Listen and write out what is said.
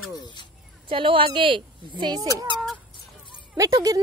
चलो आगे सही से। मिट्टू गिरना।